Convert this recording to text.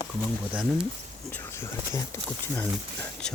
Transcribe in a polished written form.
금황보다는 줄기가 그렇게 두껍지는 않죠.